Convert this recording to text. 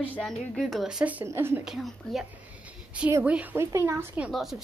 Which is our new Google Assistant, isn't it, Callum? Yep. So yeah, we've been asking it lots of